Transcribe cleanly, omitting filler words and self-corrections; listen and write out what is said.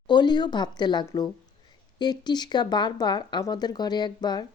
অলিও ভাবতে লাগলো, এই টিস্কা বারবার আমাদের ঘরে একবার।